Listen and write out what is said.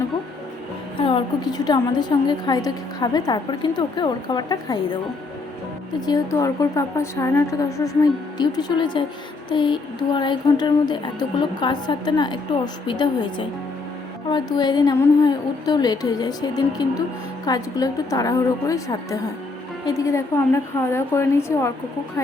নেবো। আর অর্ক কিছুটা আমাদের সঙ্গে খাই তো খাবে, তারপর কিন্তু ওকে ওর খাবারটা খাইয়ে দেবো। তো যেহেতু অর্কর পাপা 9:30 10টার সময় ডিউটি চলে যায়, তাই 2-2.5 ঘন্টার মধ্যে এতগুলো কাজ সারতে না একটু অসুবিধা হয়ে যায়। আবার দু একদিন এমন হয় উঠতেও লেট হয়ে যায়, সেদিন কিন্তু কাজগুলো একটু তাড়াহুড়ো করেই সারতে হয়। এদিকে দেখো আমরা খাওয়া দাওয়া করে নিয়েছি, অর্ককেও খাই।